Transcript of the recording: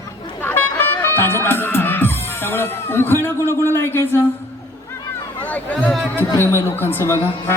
ताजं ताजंच आहे, त्यामुळं उखाणा कोणाकोणाला ऐकायचा? किती प्रेम आहे लोकांचं बघा.